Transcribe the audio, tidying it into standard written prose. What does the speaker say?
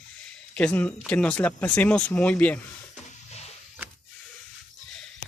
Que nos la pasemos muy bien.